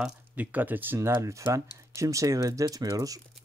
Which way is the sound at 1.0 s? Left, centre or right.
Right.